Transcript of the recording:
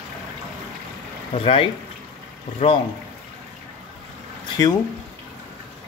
Right, wrong, few.